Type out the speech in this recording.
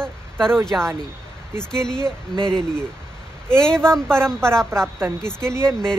तरोजानी, किसके लिए? मेरे लिए। एवं परंपरा प्राप्तम, किसके लिए? मेरे।